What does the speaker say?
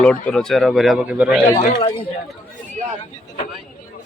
Load করেছে, এরা বেরিয়ে একেবারে। এই যে।